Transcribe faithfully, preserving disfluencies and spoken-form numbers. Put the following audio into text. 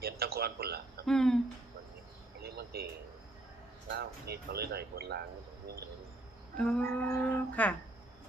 เห็นแตะกอนพุ่นล่ะครับ อืม วันนี้ก็เลยมาตี เล่าที่เขาเลยได้บนรางมันตรงนี้เลย เออค่ะ